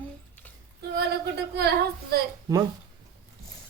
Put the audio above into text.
तुम्हाला कुठं कोण हसलंय? मग?